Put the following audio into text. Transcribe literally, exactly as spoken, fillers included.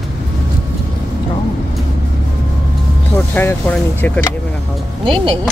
थोड़ा थोड़ा नीचे करिए मेरा हाथ। नहीं नहीं।